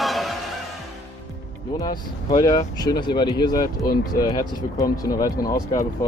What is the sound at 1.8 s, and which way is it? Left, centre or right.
Speech, centre.